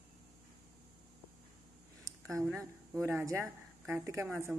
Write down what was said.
కావున ఓ రాజా, కార్తీక మాసం.